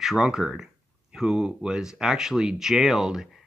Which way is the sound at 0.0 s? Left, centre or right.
Centre.